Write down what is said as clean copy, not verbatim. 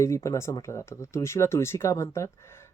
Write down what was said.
पण असं म्हटलं जातं. तर तुळशीला तुळशी का म्हणतात?